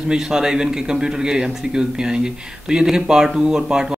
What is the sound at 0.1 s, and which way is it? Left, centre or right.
A man's voice, centre.